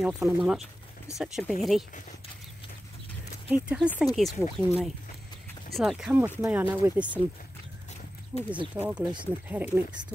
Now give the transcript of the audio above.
Off in a minute. He's such a baddie. He does think he's walking me. He's like, come with me, I know where there's some... Oh, there's a dog loose in the paddock next door.